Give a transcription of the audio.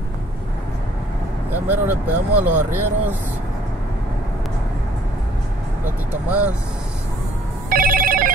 Ya mero le pegamos a los arrieros. Un ratito más.